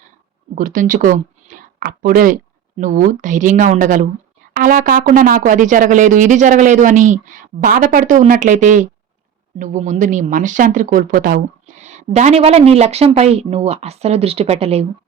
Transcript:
గుర్తుంచుకో, అప్పుడే నువ్వు ధైర్యంగా ఉండగలవు. అలా కాకుండా నాకు అది జరగలేదు, ఇది జరగలేదు అని బాధపడుతూ ఉన్నట్లయితే నువ్వు ముందు నీ మనశ్శాంతిని కోల్పోతావు. దానివల్ల నీ లక్ష్యంపై నువ్వు అస్సలు దృష్టి పెట్టలేవు.